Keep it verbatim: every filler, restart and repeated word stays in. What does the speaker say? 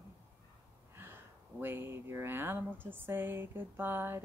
Wave your animal to say goodbye.